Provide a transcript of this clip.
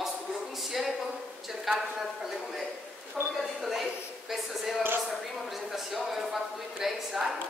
Nostro gruppo insieme e poi cercare di parliamo meglio. E come ha detto lei, questa è la nostra prima presentazione, abbiamo fatto 2 o 3 ensai.